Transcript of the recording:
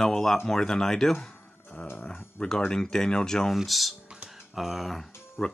Know a lot more than I do regarding Daniel Jones'